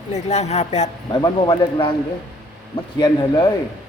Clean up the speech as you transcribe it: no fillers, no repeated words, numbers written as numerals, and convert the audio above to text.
เลขล่าง 58 หมายมันบ่ว่าเลขล่างเด้ มาเขียนให้เลย